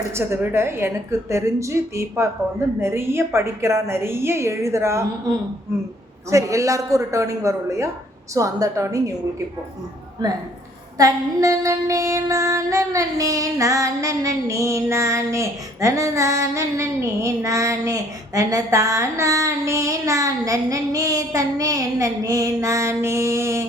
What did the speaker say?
படித்ததை விட எனக்கு தெரிஞ்சு தீபா இப்போ வந்து நிறைய படிக்கிறா, நிறைய எழுதுறா. சரி, எல்லாருக்கும் ஒரு டேர்னிங் வரும் இல்லையா? ஸோ அந்த டேர்னிங் இவங்களுக்கு இப்போ. தன்ன நன்னே நான நன்னே நான நன்னே நானே நன நான நன்னே நானே நன தானே நான் நன்னே தன்னே நன்னே நானே.